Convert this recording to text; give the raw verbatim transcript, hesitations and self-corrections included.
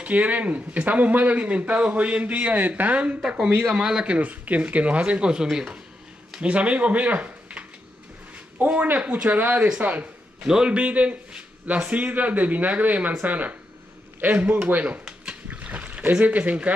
Quieren, estamos mal alimentados hoy en día de tanta comida mala que nos, que, que nos hacen consumir. Mis amigos, mira, una cucharada de sal. No olviden la sidra de vinagre de manzana. Es muy bueno. Es el que se encarga.